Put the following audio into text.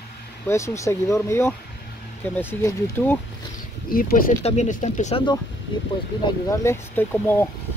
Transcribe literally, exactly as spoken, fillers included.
Pues un seguidor mío que me sigue en YouTube y pues él también está empezando y pues vine a ayudarle. Estoy como